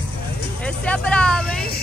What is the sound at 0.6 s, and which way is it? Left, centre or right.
Vehicle, centre.